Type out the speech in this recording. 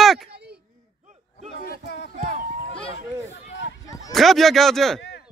Très bien, gardien.